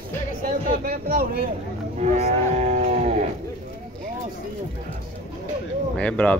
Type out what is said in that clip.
Esse aí o cara pega pela orelha. É brabo.